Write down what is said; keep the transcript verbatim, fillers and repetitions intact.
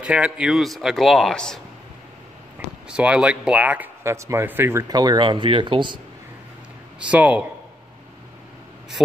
Can't use a gloss. So I like black. That's my favorite color on vehicles. So,